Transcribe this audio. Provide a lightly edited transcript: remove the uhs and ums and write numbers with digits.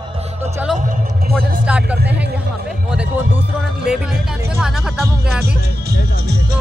तो चलो भोजन स्टार्ट करते हैं यहाँ पे। वो देखो दूसरों ने ले भी लिया, खाना खत्म हो गया अभी। तो।